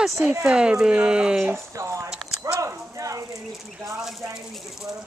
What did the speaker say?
Sassy baby. Brody, no. And if you got them, Dana, you can put them.